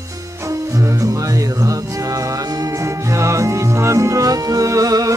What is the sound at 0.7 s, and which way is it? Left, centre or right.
Music, right.